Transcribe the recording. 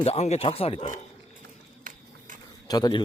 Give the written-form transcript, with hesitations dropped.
근데 안개 작살이다. 자들.